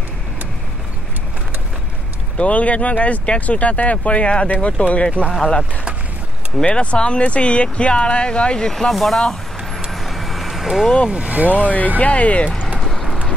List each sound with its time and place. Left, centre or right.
2.3 s speech: left
8.7 s speech: centre
9.8 s vehicle: centre
11.1 s speech: centre
11.3 s speech: right
12.0 s speech: left
12.6 s a sound: centre